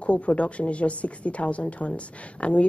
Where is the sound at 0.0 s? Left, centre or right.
Left.